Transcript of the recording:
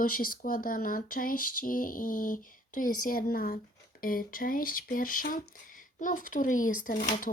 To się składa na części i tu jest jedna część, pierwsza, no w której jest ten oto.